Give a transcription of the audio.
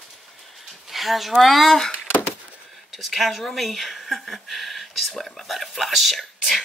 Casual. Just casual me. Just wear my butterfly shirt.